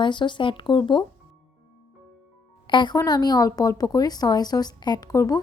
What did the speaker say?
Soya sauce add করব। এখন আমি অল্প অল্প করে soya sauce add করব।